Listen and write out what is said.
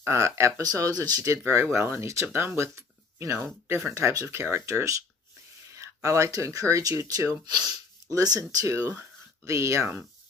episodes, and she did very well in each of them with, you know, different types of characters. I like to encourage you to listen to the